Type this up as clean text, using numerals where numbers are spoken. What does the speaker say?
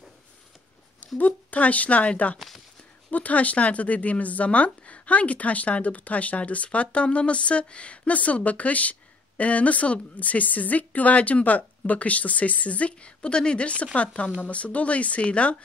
Bu taşlarda. Bu taşlarda dediğimiz zaman hangi taşlarda? Bu taşlarda sıfat tamlaması. Nasıl bakış, nasıl sessizlik? Güvercin bakışlı sessizlik. Bu da nedir? Sıfat tamlaması. Dolayısıyla